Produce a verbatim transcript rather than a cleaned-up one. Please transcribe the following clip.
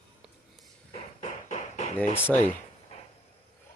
E é isso aí.